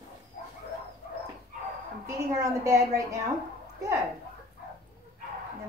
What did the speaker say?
I'm feeding her on the bed right now. Good. And then